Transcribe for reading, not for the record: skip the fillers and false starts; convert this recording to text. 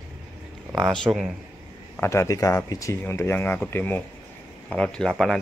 Langsung ada 3 biji untuk yang aku demo. Kalau di lapak.